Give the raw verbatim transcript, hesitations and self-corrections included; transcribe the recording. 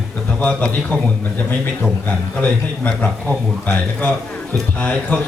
แต่ว่าตอนนี้ข้อมูลมันจะไม่ไม่ตรงกัน ก็เลยให้มาปรับข้อมูลไป แล้วก็สุดท้ายเข้า